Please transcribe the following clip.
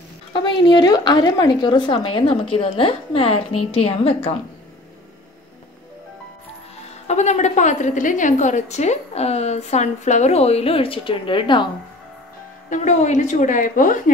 അപ്പോൾ ഇനിയൊരു അരമണിക്കൂർ സമയം നമുക്കിതൊന്ന് മാരിനേറ്റ് ചെയ്യാൻ വെക്കാം. അപ്പോൾ നമ്മുടെ പാത്രത്തിൽ ഞാൻ കുറച്ച് സൺഫ്ലവർ ഓയിൽ ഒഴിച്ചിട്ടുണ്ട് കേട്ടോ. നമ്മുടെ ഓയിൽ ചൂടായപ്പോൾ